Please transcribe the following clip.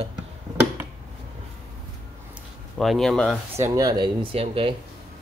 Và anh em xem nhá, để mình xem cái.